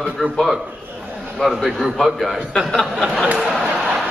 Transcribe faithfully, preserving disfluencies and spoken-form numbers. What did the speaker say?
Another group hug. I'm not a big group hug guy.